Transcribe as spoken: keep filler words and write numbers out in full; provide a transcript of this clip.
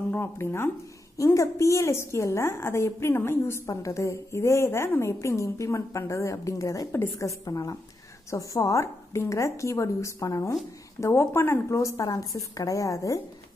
பண்ணுறோம் அப்படின்னா இங்கே பிஎல்எஸ்கியூஎல்ல அதை எப்படி நம்ம யூஸ் பண்ணுறது, இதே இதை நம்ம எப்படி இங்கே இம்ப்ளிமெண்ட் பண்ணுறது அப்படிங்கிறத இப்போ டிஸ்கஸ் பண்ணலாம். ஸோ ஃபார் அப்படிங்கிற கீவேர்டு யூஸ் பண்ணணும். இந்த open and close parenthesis கிடையாது.